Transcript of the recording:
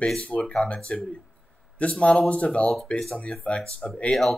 Base fluid conductivity. This model was developed based on the effects of AL.